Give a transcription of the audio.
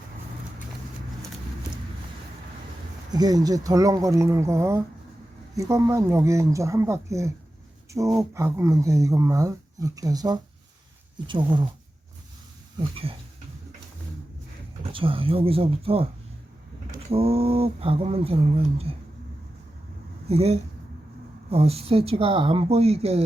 이게 이제 덜렁거리는 거, 이것만 여기에 이제 한 바퀴 쭉 박으면 돼. 이것만 이렇게 해서 이쪽으로 이렇게. 자, 여기서부터 쭉 박으면 되는 거야. 이제 이게 스테치가 안 보이게.